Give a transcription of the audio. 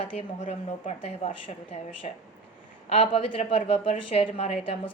સાથે મોહરમનો પણ તહેવાર શરૂ થયો છે. આ પવિત્ર પર્વ પર શહેરમાં રહેતા.